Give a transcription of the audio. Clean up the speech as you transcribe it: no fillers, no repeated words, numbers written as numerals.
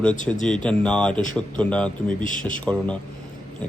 বলেছে যে এটা না, এটা সত্য না, তুমি বিশ্বাস করো না।